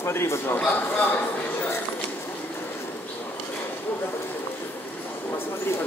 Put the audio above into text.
Смотри, пожалуйста. Посмотри, пожалуйста.